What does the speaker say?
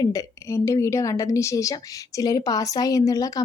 ഉണ്ട്. എന്റെ വീഡിയോ കണ്ടതിന് ശേഷം ചിലർ പാസ്സായി എന്നുള്ള.